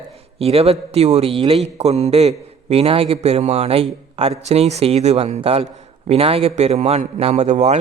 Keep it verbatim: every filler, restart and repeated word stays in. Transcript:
இருபத்தி ஒரு இலை கொண்டு விநாயகப் பெருமானை அர்ச்சனை செய்து வந்தால் விநாயகப் பெருமான் நமது வாழ்.